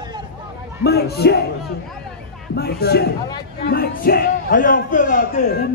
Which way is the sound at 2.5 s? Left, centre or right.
Left.